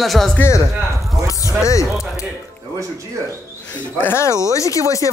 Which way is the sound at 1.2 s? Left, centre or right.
Left.